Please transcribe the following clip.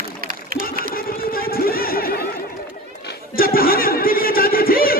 माता सावित्रीबाई फुले जब पढ़ाने के लिए जाती थी।